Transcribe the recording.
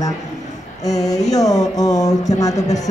Io ho chiamato personalmente.